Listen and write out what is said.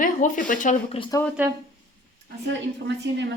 Ми Гофі почали використовувати з інформаційними.